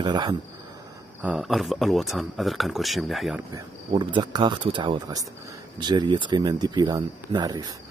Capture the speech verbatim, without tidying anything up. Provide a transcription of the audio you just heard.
راحن أرض الوطن أذرقان كلشي مليح يا ربي. ونبدا قاخت وتعاود غاست. الجالية قيمان دي بيلان نعرف.